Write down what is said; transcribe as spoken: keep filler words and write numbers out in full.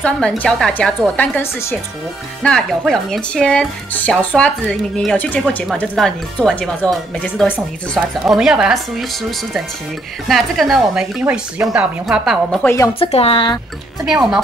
专门教大家做单根式卸除。那有会有棉签、小刷子，你你有去接过睫毛就知道，你做完睫毛之后，美睫师都会送你一支刷子。我们要把它梳一梳，梳整齐。那这个呢，我们一定会使用到棉花棒，我们会用这个啊，这边我们。